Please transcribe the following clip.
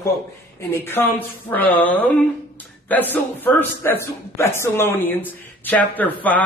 Quote, and it comes from First Thessalonians chapter 5.